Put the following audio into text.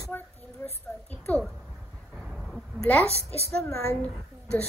14 verse 22. Blessed is the man who does